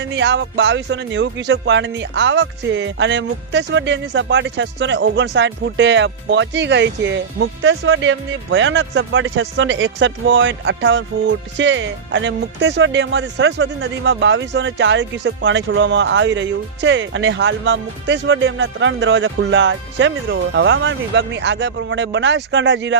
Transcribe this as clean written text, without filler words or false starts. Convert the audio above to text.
પાણીની આવક 2290 ક્યુસેક પાણીની આવક છે અને મુક્તેશ્વર ડેમની સપાટી 659 ફૂટે પહોંચી ગઈ છે. મુક્તેશ્વર ડેમની ભયાનક સપાટી 661.58 ફૂટ છે અને મુક્તેશ્વર ડેમમાંથી સરસ્વતી નદીમાં 2240 ક્યુસેક પાણી છોડવામાં આવી રહ્યું છે અને હાલમાં મુક્તેશ્વર ડેમના ત્રણ દરવાજા ખુલ્લા છે. મિત્રો, હવામાન વિભાગની આગાહી પ્રમાણે બનાસકાંઠા જિલ્લા.